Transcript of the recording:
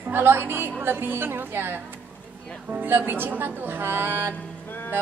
Kalau ini lebih ya, lebih cinta Tuhan.